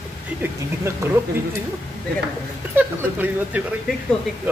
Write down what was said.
Yung nakurop dito. Teka na. Nakaliwat yung rin. Tikto, tikto.